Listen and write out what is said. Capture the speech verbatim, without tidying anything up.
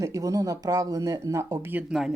І воно направлене на об'єднання.